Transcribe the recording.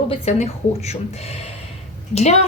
Робиться не хочу. Для